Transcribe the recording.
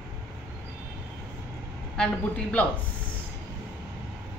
And buti blouse.